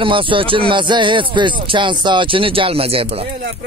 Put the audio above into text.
Sökülməsə heç bir kənd sakini gəlməyəcək bura.